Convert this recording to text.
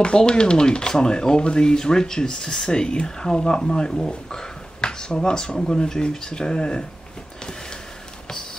Bullion loops on it over these ridges to see how that might look. So that's what I'm going to do today.